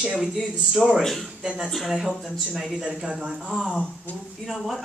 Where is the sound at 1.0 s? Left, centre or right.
Centre.